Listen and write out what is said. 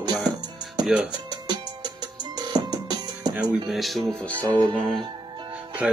Yeah. And we've been shooting for so long. Play.